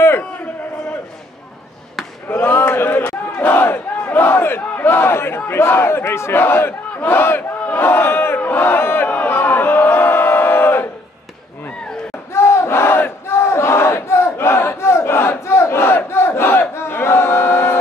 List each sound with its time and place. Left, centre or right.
2.2 s battle cry: left
8.4 s crowd: left
12.3 s battle cry: left